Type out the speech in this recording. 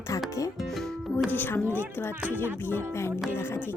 থাকে। ওই যে সামনে দেখতে পাচ্ছি যে বিয়ের প্যান্ডেল দেখাচ্ছে।